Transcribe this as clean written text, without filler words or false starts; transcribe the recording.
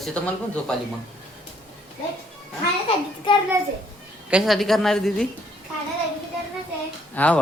तर मला पण झोप आली मग. खाण्यासाठीच करणार आहे. कशासाठी करणार आहे दीदी? खाण्यासाठी करणार आहे. हा.